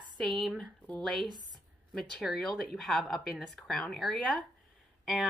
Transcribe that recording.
Same lace material that you have up in this crown area. And